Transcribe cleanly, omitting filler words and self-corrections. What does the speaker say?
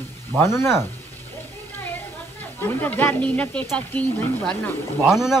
भन्नु न। म त जान्दिनँ त्यता केही पनि भन्न। भन्नु न।